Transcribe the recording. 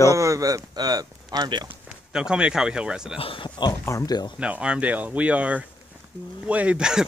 Armdale. Don't call me a Cowie Hill resident. Oh, Armdale. No, Armdale. We are way better.